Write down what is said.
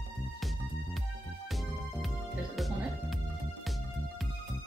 Det kommer.